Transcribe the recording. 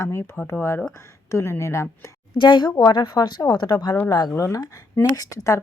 আমি ফটো আরও তুলে নিলাম। যাই হোক, ওয়াটারফলসটা অতটা ভালো লাগলো না। নেক্সট তার।